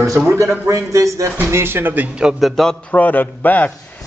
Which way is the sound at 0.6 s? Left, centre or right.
Right.